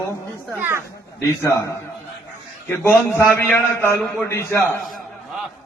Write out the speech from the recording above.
ડીસા. કે ગોમ સાવિયાણા, તાલુકો ડીસા.